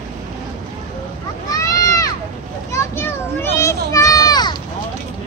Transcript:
아빠! 여기 우리 있어!